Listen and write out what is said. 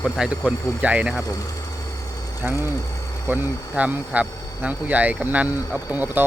คนไทยทุกคนภูมิใจนะครับผม ทั้งคนทำขับทั้งผู้ใหญ่กำนันอบต.